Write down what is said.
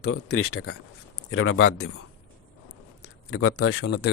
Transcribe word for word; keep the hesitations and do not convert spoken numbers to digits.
তিরিশ টাকা, এটা আমরা বাদ দেব। এটা কত হয়? শূন্য থেকে।